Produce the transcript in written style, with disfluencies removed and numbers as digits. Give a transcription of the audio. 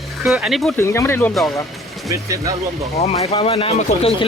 คืออันนี้พูดถึงยังไม่ได้รวมดอกเหรอ เบ็ดเสร็จแล้วรวมดอก อ๋อหมายความว่าน้ำมากดเครื่องคิด